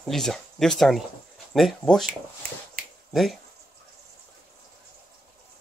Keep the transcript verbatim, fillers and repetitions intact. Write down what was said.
Lisa, dove stanno? Ne? Bosch? Nee?